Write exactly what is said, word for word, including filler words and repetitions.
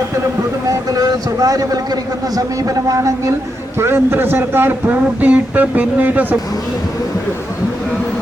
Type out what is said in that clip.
പൊതുമേഖലയെ സ്വകാര്യവൽക്കരിക്കുന്ന സമീപനമാണെങ്കിൽ കേന്ദ്ര സർക്കാർ പൂട്ടിയിട്ട് പിന്നീട്.